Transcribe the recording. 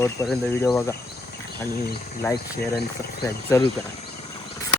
शेवटपर्यंत व्हिडिओ बघा आणि लाईक, शेअर आणि सबस्क्राईब जरूर करा.